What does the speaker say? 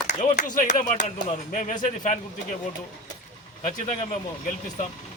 ఎవరు చూసినా ఇదే మాట అంటున్నారు, మేము వేసేది ఫ్యాన్ గుర్తుకే ఓటు, ఖచ్చితంగా మేము గెలిపిస్తాం.